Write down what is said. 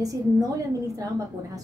Es decir, no le administraban vacunas a